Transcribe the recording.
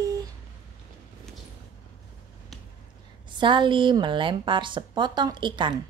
Sally melempar sepotong ikan.